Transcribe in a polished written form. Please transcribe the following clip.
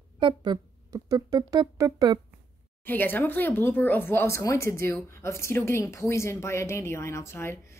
Hey guys, I'm gonna play a blooper of what I was going to do of Tito getting poisoned by a dandelion outside.